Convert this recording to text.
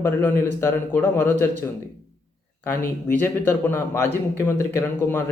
బరిలో నిలుస్తారని కూడా మరో చర్చ ఉంది. కానీ బీజేపీ తరపున మాజీ ముఖ్యమంత్రి కిరణ్ కుమార్.